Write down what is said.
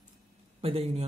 By the union.